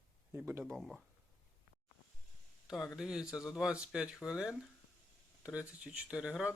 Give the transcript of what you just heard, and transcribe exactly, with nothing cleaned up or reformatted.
І буде бомба. Так, дивіться, за двадцять п'ять хвилин тридцять чотири градуси.